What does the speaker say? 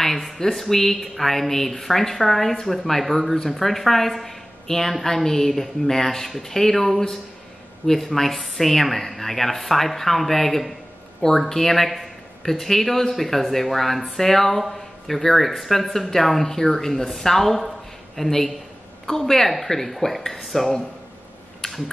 Guys, this week I made French fries with my burgers and French fries, and I made mashed potatoes with my salmon. I got a 5-pound bag of organic potatoes because they were on sale. They're very expensive down here in the South, and they go bad pretty quick. So I'm